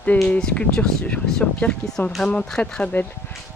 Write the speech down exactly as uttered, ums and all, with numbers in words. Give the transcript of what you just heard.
Des sculptures sur, sur pierre qui sont vraiment très très belles.